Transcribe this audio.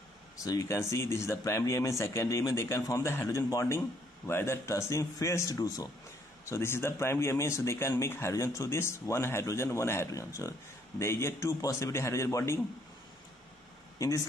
So you can see this is the primary amine, secondary amine, they can form the hydrogen bonding where the tertiary fails to do so. So this is the primary amine, so they can make hydrogen through this one hydrogen, one hydrogen. So there is a two possibility hydrogen bonding. In this